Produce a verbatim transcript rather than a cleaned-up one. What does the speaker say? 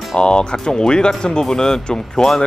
어, 각종 오일 같은 부분은 좀 교환을.